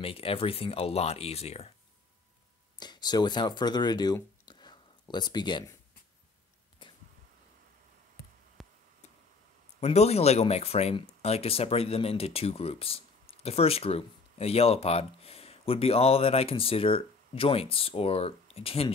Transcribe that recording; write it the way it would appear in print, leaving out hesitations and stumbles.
Make everything a lot easier. So without further ado, let's begin. When building a LEGO MechFrame, I like to separate them into two groups. The first group, a yellow pod, would be all that I consider joints or hinges.